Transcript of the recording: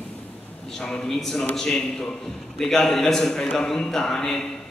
diciamo, di inizio Novecento legate a diverse località montane.